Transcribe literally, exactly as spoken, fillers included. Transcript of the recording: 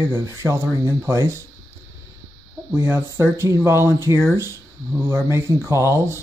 Of sheltering in place. We have thirteen volunteers who are making calls.